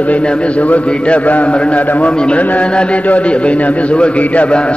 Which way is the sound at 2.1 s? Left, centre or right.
Centre.